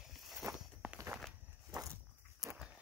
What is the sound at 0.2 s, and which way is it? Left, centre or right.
Walk, centre.